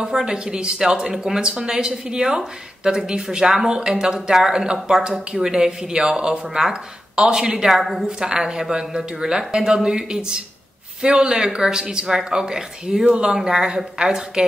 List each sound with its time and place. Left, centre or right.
0.0 s speech: centre
8.2 s speech: centre